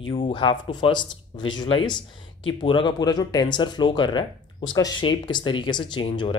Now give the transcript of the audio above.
You have to first visualize कि पूरा का पूरा जो टेंसर फ्लो कर रहा है उसका शेप किस तरीके से चेंज हो रहा है।